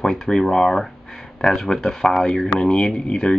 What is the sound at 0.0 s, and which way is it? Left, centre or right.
Speech, centre.